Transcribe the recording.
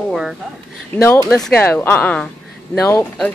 No, let's go. Uh-uh. Nope.